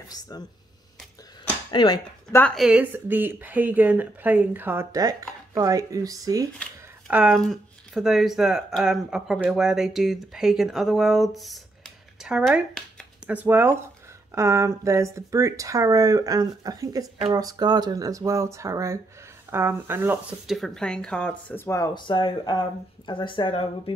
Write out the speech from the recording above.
Them. Anyway, that is the Pagan Playing Card Deck by Uusi. For those that are probably aware, they do the Pagan Otherworlds Tarot as well. There's the Brute Tarot, and I think it's Eros Garden as well Tarot, and lots of different playing cards as well. So as I said, I will be